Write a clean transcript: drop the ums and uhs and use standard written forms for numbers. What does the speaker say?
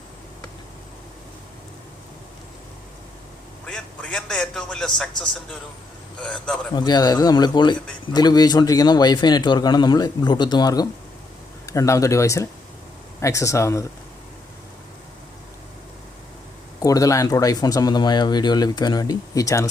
പ്രിയന്റെ ഏറ്റവും വലിയ സക്സസിന്റെ ഒരു എന്താ പറയുക. ഓക്കെ, അതായത് നമ്മളിപ്പോൾ ഇതിൽ ഉപയോഗിച്ചുകൊണ്ടിരിക്കുന്ന വൈഫൈ നെറ്റ്വർക്കാണ് നമ്മൾ ബ്ലൂടൂത്ത് മാർഗം രണ്ടാമത്തെ ഡിവൈസിൽ ആക്സസ് ആവുന്നത്. കൂടുതൽ ആൻഡ്രോയിഡ്, ഐഫോൺ സംബന്ധമായ വീഡിയോ ലഭിക്കുവാൻ വേണ്ടി ഈ ചാനൽ.